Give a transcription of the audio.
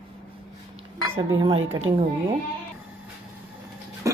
सभी हमारी कटिंग हो गई है।